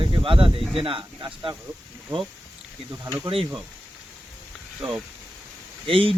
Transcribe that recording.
বাধা দেয় যে না, কাজটা হোক, কিন্তু ভালো করেই হোক। তো এই।